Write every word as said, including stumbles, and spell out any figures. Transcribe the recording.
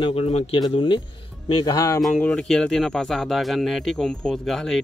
ඔයගොල්ලෝ මම කියලා දුන්නේ. මේ ගහ මම ඔයගොල්ලන්ට කියලා තියෙන පස හදාගන්න හැටි, කොම්පෝස්ට් ගහලා.